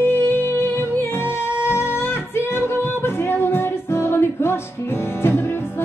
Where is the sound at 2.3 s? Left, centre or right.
Left.